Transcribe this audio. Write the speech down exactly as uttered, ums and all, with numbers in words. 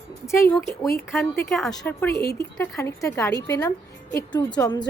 যাই হোক, ওইখান থেকে আসার পরে এই দিকটা খানিকটা গাড়ি পেলাম, একটু জমজম।